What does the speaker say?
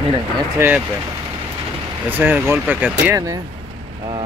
Miren, ese es el golpe que tiene.